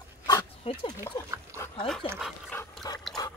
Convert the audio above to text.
আচ্ছা, হয়েছে হয়েছে হয়েছে। আচ্ছা।